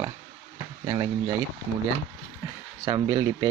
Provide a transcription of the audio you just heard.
Yang lagi menjahit, kemudian sambil dipegang.